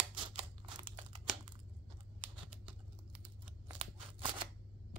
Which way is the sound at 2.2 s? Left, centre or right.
Right.